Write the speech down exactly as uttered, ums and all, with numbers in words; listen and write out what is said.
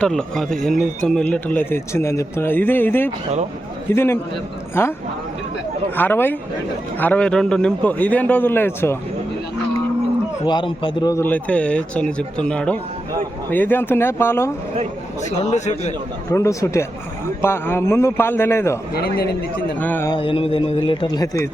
లీటర్లు అది ఎనిమిది తొమ్మిది లీటర్లు అయితే ఇచ్చిందని చెప్తున్నారు. ఇది ఇది ఇది నిం- ఆ? అరవై అరవై రెండు నింపు. ఇదేం రోజుల్లో వేయచ్చు? వారం పది రోజుల్లో అయితే వేయచ్చు అని చెప్తున్నాడు. ఏది ఎంత ఉన్నాయి పాలు? రెండు సూటే. రెండు సూటే. పా ముందు పాలు తెలియదు. ఎనిమిది ఎనిమిది ఇచ్చింది. ఆ, ఎనిమిది ఎనిమిది లీటర్లు అయితే.